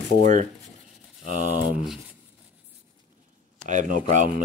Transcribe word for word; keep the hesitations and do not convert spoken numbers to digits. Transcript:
Four. Um, I have no problem.